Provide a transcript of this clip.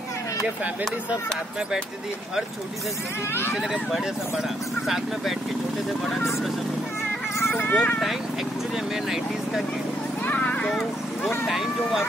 ये फैमिली सब साथ में बैठती थी, हर छोटी से छोटी चीज़ से लेकर बड़े से बड़ा साथ में बैठ के छोटे से बड़ा डिस्कशन होता था। तो वो टाइम एक्चुअली मैं 90s का किड हूँ, तो वो टाइम जो।